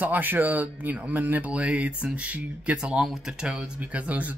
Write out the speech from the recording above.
Sasha, you know, manipulates and she gets along with the Toads because those are